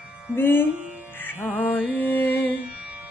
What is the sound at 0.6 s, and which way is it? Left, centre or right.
Music, centre.